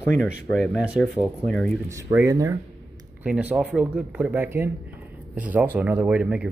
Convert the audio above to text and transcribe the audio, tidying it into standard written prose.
Cleaner spray, a mass airflow cleaner. You can spray in there, clean this off real good, put it back in. This is also another way to make your